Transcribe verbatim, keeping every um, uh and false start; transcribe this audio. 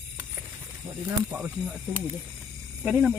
Sebab dia nampak macam nak tu je. Kan dia nampak.